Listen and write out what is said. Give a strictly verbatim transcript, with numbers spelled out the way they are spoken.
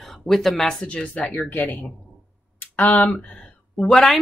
with the messages that you're getting. Um, what I'm